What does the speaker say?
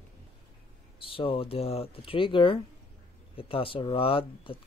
So the trigger, it has a rod that